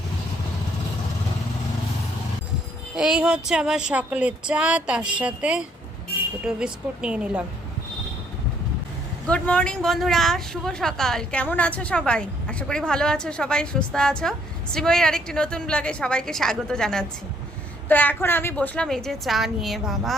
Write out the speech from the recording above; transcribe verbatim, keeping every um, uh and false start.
এই হচ্ছে আমার সকালের চা, তার সাথে দুটো বিস্কুট নিয়ে নিলাম। গুড মর্নিং বন্ধুরা, শুভ সকাল। কেমন আছো সবাই? আশা করি ভালো আছো সবাই, সুস্থ আছো। শ্রীময়ীর আরেকটি নতুন ব্লগে সবাইকে স্বাগত জানাচ্ছি। তো এখন আমি বসলাম এই যে চা নিয়ে। বাবা।